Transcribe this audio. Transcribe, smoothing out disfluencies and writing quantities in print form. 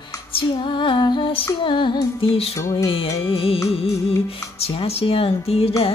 家乡的水，家乡的人。